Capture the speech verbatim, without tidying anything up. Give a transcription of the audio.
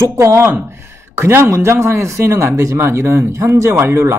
무조건 그냥 문장상에서 쓰이는 건 안 되지만 이런 현재 완료를.